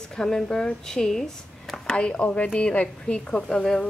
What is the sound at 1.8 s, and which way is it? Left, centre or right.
A woman's voice, left.